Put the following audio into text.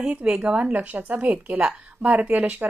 वेगवान लक्ष्याचा भेद केला. भारतीय लष्कर.